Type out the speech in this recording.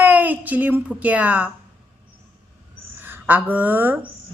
चिलीम फुक्या, अगं.